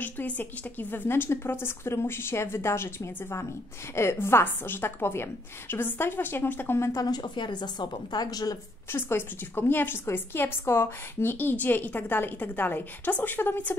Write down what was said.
Że tu jest jakiś taki wewnętrzny proces, który musi się wydarzyć między Wami, Was, że tak powiem, żeby zostawić właśnie jakąś taką mentalność ofiary za sobą, tak, że wszystko jest przeciwko mnie, wszystko jest kiepsko, nie idzie i tak dalej, i tak dalej. Czas uświadomić sobie,